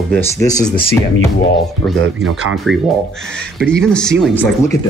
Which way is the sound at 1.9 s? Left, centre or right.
Centre.